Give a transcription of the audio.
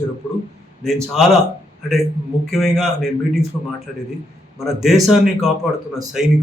నేను చాలా అంటే ముఖ్యంగా నేను మీటింగ్స్లో మాట్లాడేది మన దేశాన్ని కాపాడుతున్న సైనికులు.